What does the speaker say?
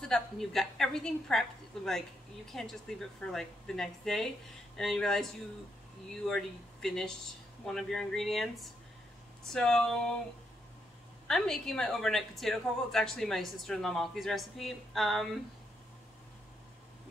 It up and you've got everything prepped, like you can't just leave it for like the next day, and then you realize you already finished one of your ingredients. So I'm making my overnight potato cockle. It's actually my sister-in-law Malki's recipe.